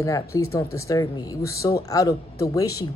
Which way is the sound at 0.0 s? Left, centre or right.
Centre.